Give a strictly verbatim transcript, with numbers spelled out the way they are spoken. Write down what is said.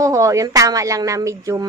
Yung tama lang na medyo.